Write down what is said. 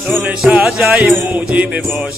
সাজাই মুজিব।